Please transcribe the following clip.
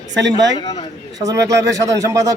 সেলিম ভাই, সজল ক্লাবের সাধারণ সম্পাদক।